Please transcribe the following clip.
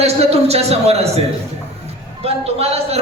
प्रश्न तुमच्या समोर असेल, पण तुम्हाला.